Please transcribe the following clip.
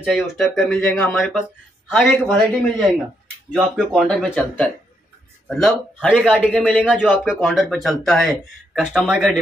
चाहिए उस टाइप का मिल जाएगा हमारे पास। हर एक वैरायटी मिल जाएगा जो आपके काउंटर पे चलता है, मतलब हर एक आर्टिकल मिलेगा जो आपके काउंटर पे चलता है। कस्टमर का।